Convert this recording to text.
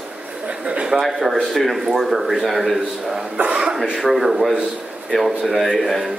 Back to our student board representatives, Ms. Schroeder was ill today, and